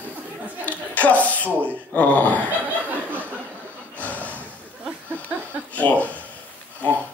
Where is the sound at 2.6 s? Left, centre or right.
Right.